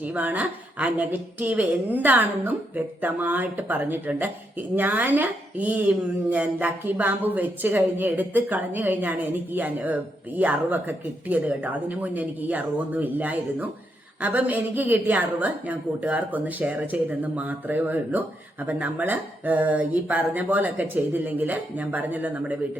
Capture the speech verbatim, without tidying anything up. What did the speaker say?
നെഗറ്റീവാണ്. ആ നെഗറ്റീവ് എന്താണെന്നും വ്യക്തമായിട്ട് പറഞ്ഞിട്ടുണ്ട്. ഞാൻ ഈ ലക്കി ബാമ്പു വെച്ച് കഴിഞ്ഞ് എടുത്ത് കളഞ്ഞു കഴിഞ്ഞാണ് എനിക്ക് ഈ ഈ അറിവൊക്കെ കിട്ടിയത് കേട്ടോ. അതിനു മുന്നേ എനിക്ക് ഈ അറിവൊന്നും ഇല്ലായിരുന്നു. അപ്പം എനിക്ക് കിട്ടിയ അറിവ് ഞാൻ കൂട്ടുകാർക്കൊന്ന് ഷെയർ ചെയ്തെന്ന് മാത്രമേ ഉള്ളൂ. അപ്പം നമ്മൾ ഈ പറഞ്ഞ പോലൊക്കെ ചെയ്തില്ലെങ്കിൽ, ഞാൻ പറഞ്ഞല്ലോ നമ്മുടെ വീട്ടിൽ.